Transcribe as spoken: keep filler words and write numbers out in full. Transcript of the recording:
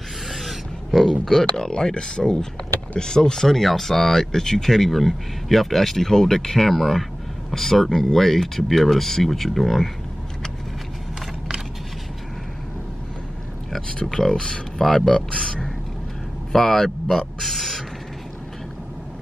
Oh, good. The light is so, it's so sunny outside that you can't even, you have to actually hold the camera a certain way to be able to see what you're doing. That's too close. Five bucks. Five bucks.